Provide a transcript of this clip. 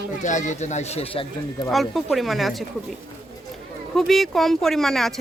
এটা আজ এটা নাই শেষ, একজন নিতে পারবে। অল্প পরিমাণে আছে, খুবই খুবই কম পরিমাণে আছে।